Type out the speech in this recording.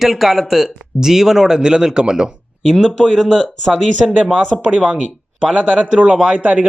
കാലത്ത് ജീവനോടെ നിലനിൽക്കുമല്ലോ. ഇന്നിപ്പോ ഇരുന്ന് സതീശന്റെ മാസപ്പടി വാങ്ങി പലതരത്തിലുള്ള വായ്ത്താരികൾ.